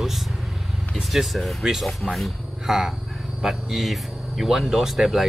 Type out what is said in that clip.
It's just a waste of money. But if you want door stabilizer,